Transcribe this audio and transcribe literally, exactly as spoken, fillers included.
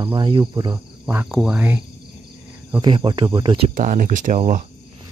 Mlayu, bro, laku wae. Oke, podo-podo ciptaane Gusti Allah.